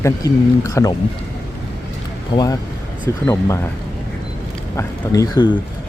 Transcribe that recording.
กันกินขนม เพราะว่าซื้อขนมมา อ่ะ ตอนนี้คือ